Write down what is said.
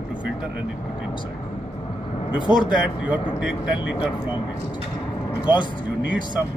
To filter and put inside. Before that, you have to take 10 liter from it because you need some.